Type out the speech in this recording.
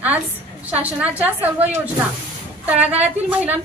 आज शासनाच्या सर्व योजना तळागाळातील महिलांपर्यंत.